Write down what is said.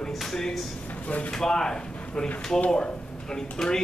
26, 25, 24, 23.